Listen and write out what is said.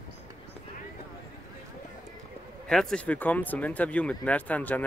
Herzlich willkommen zum Interview mit Mertan Caner.